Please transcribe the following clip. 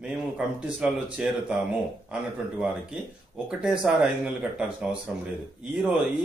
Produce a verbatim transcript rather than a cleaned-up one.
మేము కమిటీస్లలో చేరుతాము అన్నటువంటి వారికి ఒకటేసారి ఐదు నెలలు కట్టాల్సిన అవసరం లేదు. ఈ రోజు ఈ.